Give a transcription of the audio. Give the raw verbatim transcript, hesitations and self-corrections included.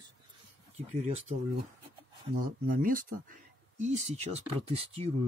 Теперь я ставлю на, на место и сейчас протестирую.